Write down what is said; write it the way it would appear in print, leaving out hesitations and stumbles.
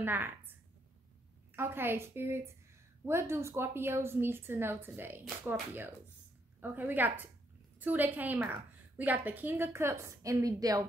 Not. Okay, spirits, what do Scorpios need to know today? Scorpios. Okay, we got two that came out. We got the King of Cups and the Devil.